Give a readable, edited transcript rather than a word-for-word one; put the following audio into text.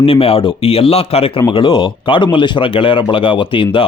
ಹುಣ್ಣಿಮೆ ಹಾಡು, ಈ ಎಲ್ಲಾ ಕಾರ್ಯಕ್ರಮಗಳು ಕಾಡುಮಲ್ಲೇಶ್ವರ ಗೆಳೆಯರ ಬಳಗ ವತಿಯಿಂದ.